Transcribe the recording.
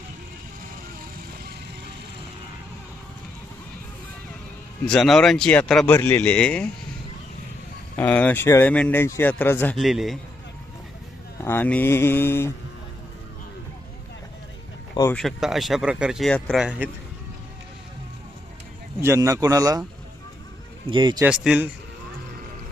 जनावरांची यात्रा भरलेली आहे. शेळ्या मेंढ्यांची यात्रा झालेली आहे आणि पाहू शकता, अशा प्रकारची यात्रा आहेत. ज्यांना कोणाला घ्यायचे असतील.